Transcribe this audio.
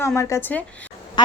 আমার কাছে।